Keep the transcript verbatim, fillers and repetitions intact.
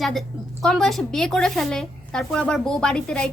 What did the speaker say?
যাদের কম বয়সে বিয়ে করে ফেলে, তারপর আবার বউ বাড়িতে।